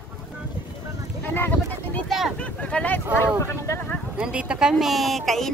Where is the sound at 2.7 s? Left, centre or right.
Centre.